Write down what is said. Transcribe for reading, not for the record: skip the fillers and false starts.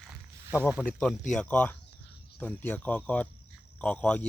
ตะพอผลิตต้นเตี้ยก็ ต้นเตี้ยก็ กข.